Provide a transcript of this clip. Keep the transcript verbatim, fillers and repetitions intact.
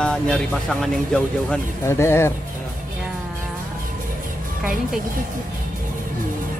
Nyari pasangan yang jauh-jauhan gitu. L D R. Ya, kayaknya kayak gitu sih. Hmm.